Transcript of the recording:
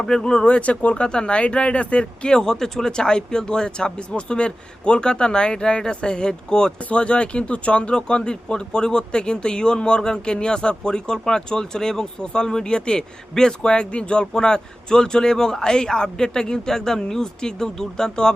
আপডেটগুলো রয়েছে কলকাতা নাইট রাইডার্সের কে হতে চলেছে আইপিএল 2026 মরশুমের কলকাতা নাইট রাইডার্সের হেড কোচ হয়ে যায় কিন্তু চন্দ্রকান্তির পরিবর্তে কিন্তু ইয়ন মর্গানকে নিয়ে আসার পরিকল্পনা চলছিল এবং সোশ্যাল মিডিয়াতে বেশ কয়েকদিন জল্পনা চলছিল এবং এই আপডেটটা কিন্তু একদম নিউজটি একদম দুর্দান্তভাবে।